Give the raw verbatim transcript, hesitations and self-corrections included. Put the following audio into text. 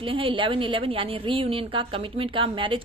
हैं eleven eleven यानी reunion का, कमिटमेंट का, मैरिज।